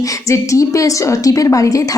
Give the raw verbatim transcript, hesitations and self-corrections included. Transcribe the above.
যে টিপের টিপের বাড়িতেই।